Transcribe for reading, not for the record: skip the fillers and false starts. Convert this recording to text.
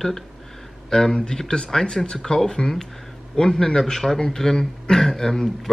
Die gibt es einzeln zu kaufen. Unten in der Beschreibung drin.